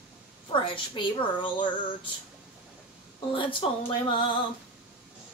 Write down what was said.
Fresh paper alert. Let's fold him up.